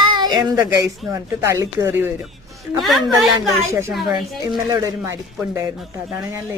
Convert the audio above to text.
എന്താ ഗൈസ് എന്ന് പറഞ്ഞിട്ട് തള്ളിക്കേറി വരും. അപ്പൊ എന്തെല്ലാം ഉണ്ട് വിശേഷം ഫ്രണ്ട്സ്? ഇന്നലെ ഇവിടെ ഒരു മരിപ്പുണ്ടായിരുന്നു കേട്ടോ, അതാണ് ഞാൻ.